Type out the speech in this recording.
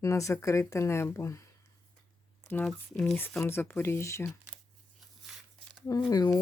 На закрите небо над містом Запоріжжя. Ну, і